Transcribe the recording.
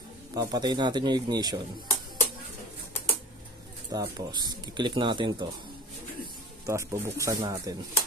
Papatay natin yung ignition. Tapos, kiklik natin to. Tapos, bubuksan natin.